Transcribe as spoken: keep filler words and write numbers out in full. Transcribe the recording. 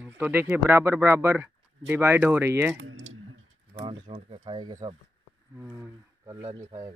तो देखिए बराबर बराबर डिवाइड हो रही है। बांट चूंट के खाएंगे सब, कल्ला नहीं खाएगा।